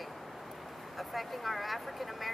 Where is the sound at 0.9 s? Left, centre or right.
Centre.